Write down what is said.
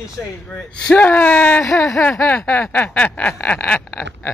Shade, Greg.